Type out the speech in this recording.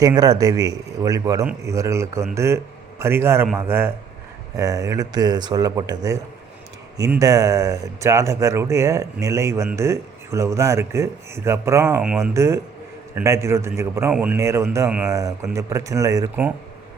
பிரத்யங்கரா தேவி வழிபாடும் இவர்களுக்கு வந்து பரிகாரமாக எடுத்து சொல்லப்பட்டது. இந்த ஜாதகருடைய நிலை வந்து இவ்வளவு தான் இருக்குது. இதுக்கப்புறம் அவங்க வந்து 2025க்கு அப்புறம் 1 இயர் வந்து அவங்க கொஞ்சம் பிரச்சனையில் இருக்கும்.